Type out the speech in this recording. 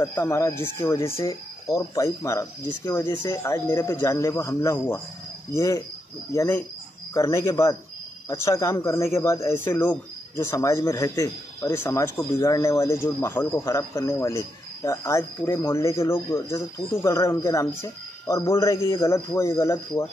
कत्ता मारा जिसके वजह से और पाइप मारा जिसके वजह से आज मेरे पे जानलेवा हमला हुआ। ये यानी करने के बाद, अच्छा काम करने के बाद ऐसे लोग जो समाज में रहते और इस समाज को बिगाड़ने वाले, जो माहौल को ख़राब करने वाले, आज पूरे मोहल्ले के लोग जैसे थू थू कर रहे हैं उनके नाम से और बोल रहे हैं कि ये गलत हुआ, ये गलत हुआ।